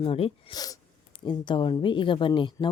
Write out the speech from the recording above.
ನೋಡಿ, ಇದು ತೊಗೊಂಡ್ವಿ. ಈಗ ಬನ್ನಿ ನಾವು.